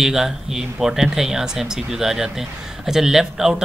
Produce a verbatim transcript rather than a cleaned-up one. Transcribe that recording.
ये इंपॉर्टेंट है, यहाँ से एमसीक्यूज आ जाते हैं। अच्छा, लेफ्ट आउटर।